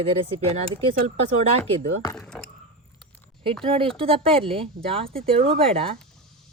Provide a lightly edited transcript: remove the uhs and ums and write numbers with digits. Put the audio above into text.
ರೆಸಿಪಿಯನ್ನು, ಅದಕ್ಕೆ ಸ್ವಲ್ಪ ಸೋಡಾ ಹಾಕಿದ್ದು. ಹಿಟ್ಟು ನೋಡಿ ಇಷ್ಟು ದಪ್ಪ ಇರಲಿ, ಜಾಸ್ತಿ ತೆಳು ಬೇಡ.